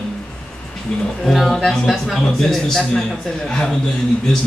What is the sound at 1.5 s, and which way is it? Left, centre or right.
A man's voice, centre.